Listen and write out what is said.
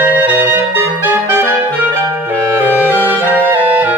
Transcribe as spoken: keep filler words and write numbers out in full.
(no speech)